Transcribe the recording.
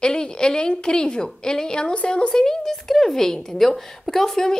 Ele é incrível. Eu não sei nem descrever, entendeu? Porque o filme,